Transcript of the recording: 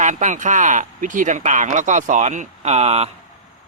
การตั้งค่าวิธีต่างๆ แล้วก็สอน